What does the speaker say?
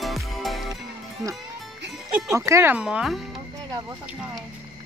No. Okay ra mo? Okay ra, busog na eh.